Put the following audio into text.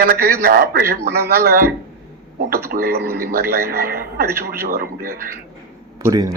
எனக்கு இந்த ஆப்ரேஷன் பண்ணதுனால கூட்டத்துக்குள்ள எல்லாம் இந்த மாதிரிலாம் என்னால் அடிச்சு பிடிச்சி வர முடியாது. புரியுதுங்க.